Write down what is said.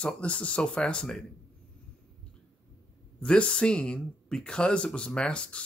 So this is so fascinating. This scene, because it was masked